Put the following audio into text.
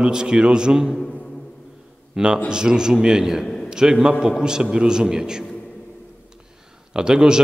Ludzki rozum na zrozumienie. Człowiek ma pokusę, by rozumieć. Dlatego, że